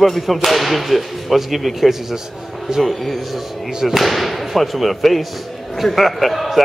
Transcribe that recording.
Murphy comes out and wants to give you a kiss. He says, don't punch him in the face. So.